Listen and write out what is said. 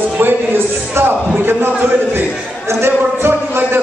Wedding is stopped. We cannot do anything. And they were talking like that.